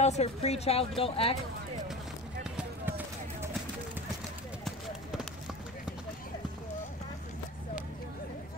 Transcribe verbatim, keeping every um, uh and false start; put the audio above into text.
Her pre-child adult act.